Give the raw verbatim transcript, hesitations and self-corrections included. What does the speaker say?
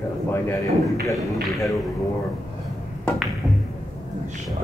Gotta find that in. You gotta move your head over more.